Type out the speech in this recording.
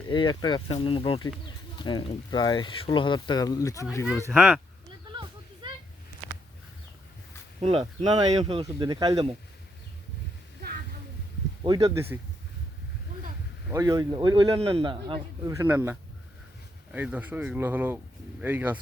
এই একটা গাছে আমরা মোটামুটি প্রায় 16,000 টাকার লিচু বিক্রি করেছি। হ্যাঁ, শুনলা? না না, এই অংশ ওষুধ দিনি, কাল দেবো। ওইটার দিছি, ওই ওই ওই ওই নেন না, ওই বিষয় নেন না। এই দর্শক, এগুলো হলো এই গাছ।